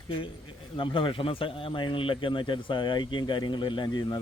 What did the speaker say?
നമ്മുടെ വിഷമ സമയങ്ങളിലൊക്കെ എന്ന് വെച്ചാൽ സഹായിക്കുകയും കാര്യങ്ങളും എല്ലാം ചെയ്യുന്നത്.